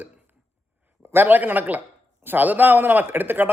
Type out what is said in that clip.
வேற யாருக்கும் நடக்கல. ஸோ அதுதான் வந்து நம்ம எடுத்துக்காட்டாக.